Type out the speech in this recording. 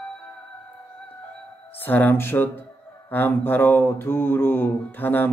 سرم شد امپراتور و تنم.